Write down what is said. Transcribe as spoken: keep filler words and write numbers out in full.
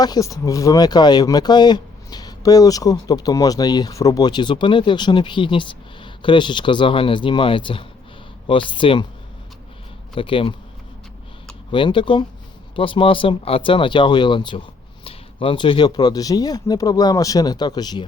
Захист вимикає і вмикає пилочку, тобто можна її в роботі зупинити, якщо необхідність. Кришечка загальна знімається ось цим таким винтиком пластмасом, а це натягує ланцюг. Ланцюги в продажі є, не проблема, шини також є.